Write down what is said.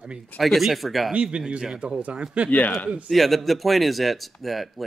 I mean, I guess I forgot. We've been using it the whole time. Yeah. Yeah. The point is that